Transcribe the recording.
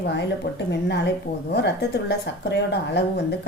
வாயில் போட்டு மென்னாலே போதும், ரத்தத்தில் உள்ள சர்க்கரையோட அளவு வந்து